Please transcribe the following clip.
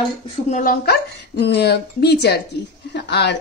শুকনো লঙ্কার বীজ আর কি। আর